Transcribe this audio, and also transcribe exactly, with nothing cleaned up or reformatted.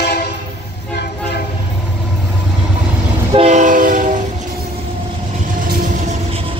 (no speech)